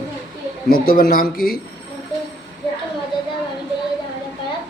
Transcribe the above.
মক্তবের নাম কি? দক্ষিণ মজাদা বাড়ি।